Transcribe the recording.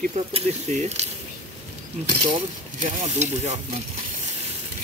Aqui para poder ser no solo já é um adubo já orgânico.